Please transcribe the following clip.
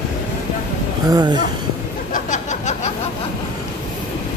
Ay.